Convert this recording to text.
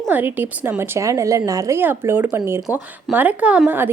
மாதிரி டிப்ஸ் நம்ம சேனலில் நிறைய அப்லோடு பண்ணியிருக்கோம். மறக்காமல் அதை.